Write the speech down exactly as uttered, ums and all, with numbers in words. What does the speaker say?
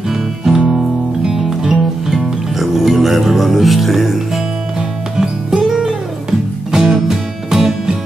That we'll never understand.